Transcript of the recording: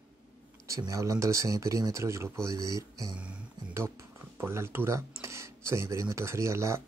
Si me hablan del semiperímetro, yo lo puedo dividir en dos por la altura. Semiperímetro sería la